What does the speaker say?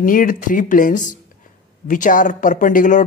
Need three planes which are perpendicular.